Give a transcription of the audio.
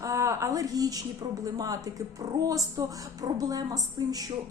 Алергічні проблематики, просто проблема з тим, що